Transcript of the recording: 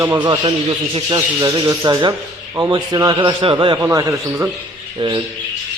Zaman zaten videosunu çekeceğim, sizlere de göstereceğim. Almak isteyen arkadaşlara da yapan arkadaşımızın